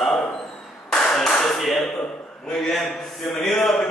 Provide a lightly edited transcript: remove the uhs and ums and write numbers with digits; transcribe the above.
Eso es cierto. Muy bien. Bienvenido a la